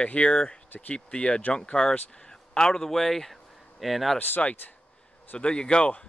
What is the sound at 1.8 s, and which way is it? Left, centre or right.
Speech, left.